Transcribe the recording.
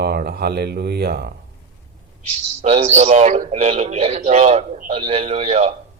Hallelujah. Praise the Lord. Hallelujah. Hallelujah.